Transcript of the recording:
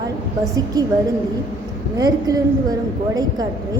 பசிக்கு வருந்தி மேற்கிலிருந்து வரும் கோடைக்காற்றை.